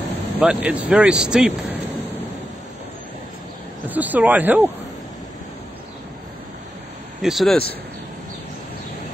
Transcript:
But it's very steep. Is this the right hill? Yes, it is.